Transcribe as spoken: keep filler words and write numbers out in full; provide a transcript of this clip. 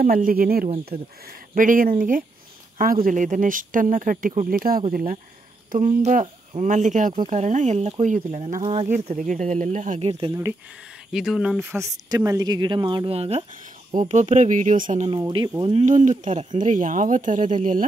ಮಲ್ಲಿಗೆನೇ ಇರುವಂಥದ್ದು. ಬೆಳಿಗ್ಗೆ ನನಗೆ ಆಗುವುದಿಲ್ಲ, ಇದನ್ನೆಷ್ಟನ್ನು ಕಟ್ಟಿ ಕೊಡಲಿಕ್ಕೆ ಆಗುವುದಿಲ್ಲ. ತುಂಬ ಮಲ್ಲಿಗೆ ಆಗುವ ಕಾರಣ ಎಲ್ಲ ಕೊಯ್ಯುವುದಿಲ್ಲ ನಾನು, ಹಾಗೆ ಇರ್ತದೆ ಗಿಡದಲ್ಲೆಲ್ಲ ಹಾಗೆ ಇರ್ತದೆ ನೋಡಿ. ಇದು ನಾನು ಫಸ್ಟ್ ಮಲ್ಲಿಗೆ ಗಿಡ ಮಾಡುವಾಗ ಒಬ್ಬೊಬ್ಬರ ವೀಡಿಯೋಸನ್ನು ನೋಡಿ ಒಂದೊಂದು ಥರ, ಅಂದರೆ ಯಾವ ಥರದಲ್ಲಿ ಎಲ್ಲ.